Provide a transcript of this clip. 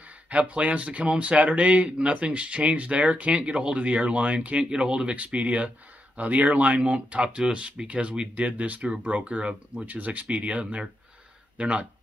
Have plans to come home Saturday. Nothing's changed there. Can't get a hold of the airline. Can't get a hold of Expedia. The airline won't talk to us because we did this through a broker, which is Expedia, and they're not.